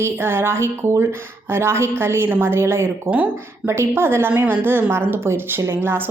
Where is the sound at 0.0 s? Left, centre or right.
Right.